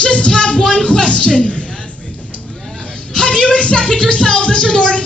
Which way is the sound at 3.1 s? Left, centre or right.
Left.